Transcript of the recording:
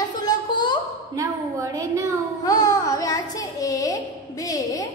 શું લખું? 9 વડે 9. હા, હવે આ છે 1 2.